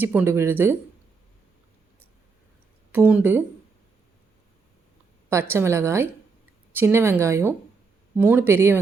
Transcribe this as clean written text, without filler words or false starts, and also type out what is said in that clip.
இஞ்சி பூண்டு விழுது, பூண்டு, பச்சை மிளகாய், சின்ன வெங்காயம், 3 பெரிய.